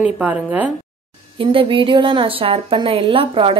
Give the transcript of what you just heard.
பண்ணி பாருங்க. இந்த வீடியோவில் நான் ஷேர் பண்ண எல்லா ப்ராடக்ட்.